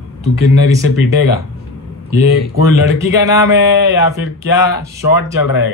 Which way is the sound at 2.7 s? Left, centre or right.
Right.